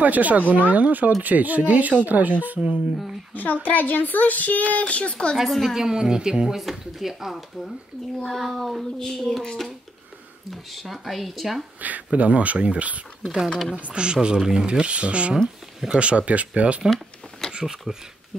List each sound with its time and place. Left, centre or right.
0.0 s speech: right
3.3 s speech: left
5.5 s speech: centre
5.8 s a woman's voice: centre
6.5 s speech: centre
8.2 s a woman's voice: centre
10.5 s speech: centre
11.8 s speech: right
13.2 s speech: centre
13.7 s speech: right
14.0 s a woman's voice: right
17.5 s a sound: centre